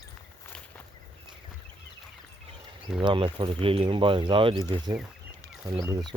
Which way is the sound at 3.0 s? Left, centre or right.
Right.